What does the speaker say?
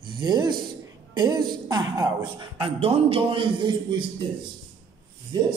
This is a house, and don't join this with is. This.